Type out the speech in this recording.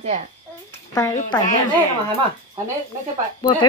Pais wb pais thiab. Ua peb.